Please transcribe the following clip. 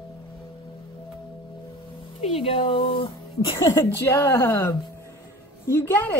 Here you go. Good job. You got it.